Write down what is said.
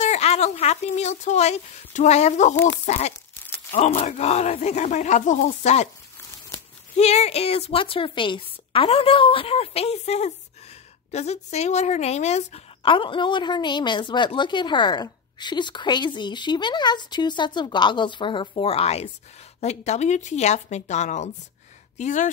Adult Happy Meal toy. Do I have the whole set? Oh my god, I think I might have the whole set. Here is what's her face. I don't know what her face is. Does it say what her name is? I don't know what her name is, but look at her. She's crazy. She even has two sets of goggles for her four eyes. Like WTF McDonald's. These are